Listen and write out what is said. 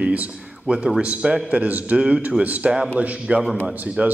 With the respect that is due to established governments. He does.